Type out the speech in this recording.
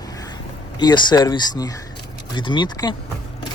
Є сервісні відмітки.